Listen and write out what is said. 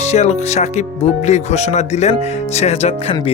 Official Shakib Bubly ঘোষণা দিলেন শেহজাদ খান।